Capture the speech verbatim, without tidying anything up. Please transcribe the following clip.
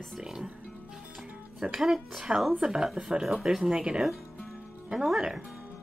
Interesting. So it kind of tells about the photo. Oh, there's negative and a letter.